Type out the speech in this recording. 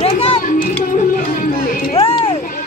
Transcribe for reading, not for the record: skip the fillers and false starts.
నీ తోడులో నన్ను.